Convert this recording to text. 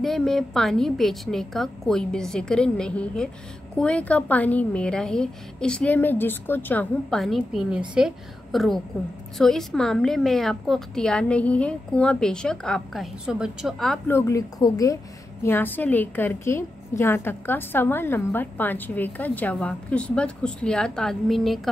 में पानी बेचने का कोई भी जिक्र नहीं है। कुएं का पानी मेरा है, इसलिए मैं जिसको चाहूँ पानी पीने से रोकूं। सो इस मामले में आपको अख्तियार नहीं है, कुआं बेशक आपका है। सो बच्चों, आप लोग लिखोगे यहाँ से लेकर के यहाँ तक का सवाल नंबर 5वें का जवाब। किस्मत खुशलियात आदमी ने कहा।